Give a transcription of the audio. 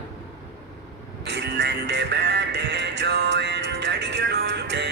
ഇന്നെന്റെ bad joint അടിക്കണം.